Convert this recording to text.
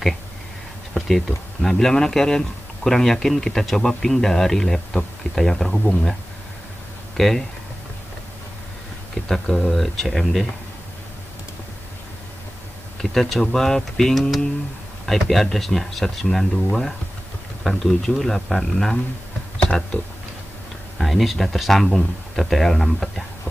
Oke, seperti itu. Nah, bila mana kalian kurang yakin, kita coba ping dari laptop kita yang terhubung ya. Oke, kita ke CMD, kita coba ping IP addressnya 192.87.86.1. Nah, ini sudah tersambung TTL 64 ya.